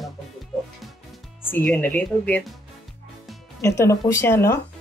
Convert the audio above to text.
Ng pagluto. See you in a little bit. Ito na po siya, no?